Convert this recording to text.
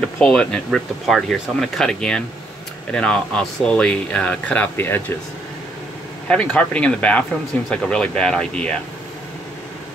To pull it and it ripped apart here, so I'm going to cut again, and then I'll slowly cut out the edges. Having carpeting in the bathroom seems like a really bad idea.